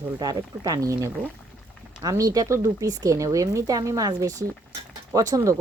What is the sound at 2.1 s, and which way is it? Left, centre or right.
A woman's voice, right.